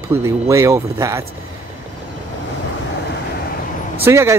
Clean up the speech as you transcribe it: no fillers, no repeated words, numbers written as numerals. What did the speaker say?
Completely way over that. So yeah, guys.